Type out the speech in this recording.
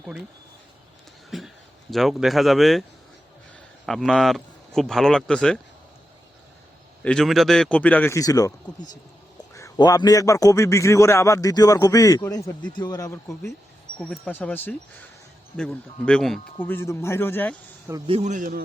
করি। যাই হোক, দেখা যাবে। আপনার খুব ভালো লাগতেছে। এই জমিটাতে কপির আগে কি ছিল? কপি ছিল। ও, আপনি একবার কপি বিক্রি করে আবার দ্বিতীয়বার কপি করে এবার দ্বিতীয়বার আবার কপি, কপির পাশাপাশি বেগুনটা। বেগুন। কপি যদি মাইরও যায় তাহলে বেগুনে যেন।